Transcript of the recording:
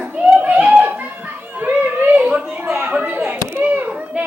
คนนี้แหละ คนนี้แหละ